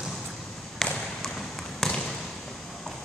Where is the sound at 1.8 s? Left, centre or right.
Centre.